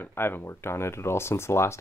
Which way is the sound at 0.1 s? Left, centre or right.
Left.